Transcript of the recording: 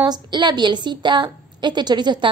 La pielcita. Este chorizo está